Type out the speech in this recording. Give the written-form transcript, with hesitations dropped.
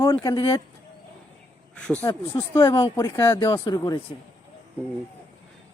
Candidate সুস্থ এবং পরীক্ষা দেওয়া শুরু করেছে।